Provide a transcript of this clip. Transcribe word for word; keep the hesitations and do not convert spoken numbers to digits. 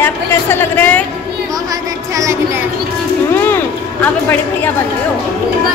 आपको कैसा लग रहा है? बहुत अच्छा लग रहा है। हम्म, आप बड़े भैया बन गए हो।